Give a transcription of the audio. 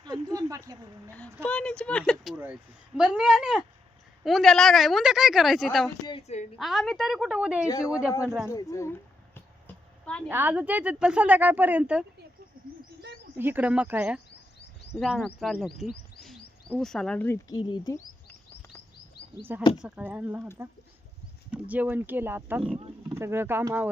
आणि दोन बाटल्या भरून न्या मग. पाण्याची बाटली. पुरायचं. बरं, न्या न्या. उद्या लागाय, उद्या काय करायचंय तेव्हा? आजच यायचंय ना. आम्ही तरी कुठं उद्या यायचोय? उद्या पण राहणार. यायचंय. पाणी. आजच यायचं पण संध्याकाळपर्यंत. इकडं मकाया रानात चालल्यात ती. ऊसाला ड्रीप केली ती. झाड सकाळी आणला होता. जेवण केलं, आता सगळं काम.